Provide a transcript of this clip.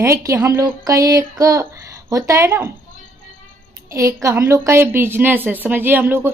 है कि हम लोग का ये एक होता है ना, एक हम लोग का ये बिजनेस है, समझिए। हम लोग।